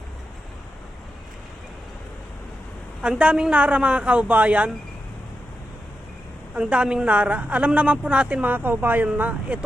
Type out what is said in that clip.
Ang daming nara, mga kaubayan. Ang daming nara. Alam naman po natin, mga kaubayan, na ito.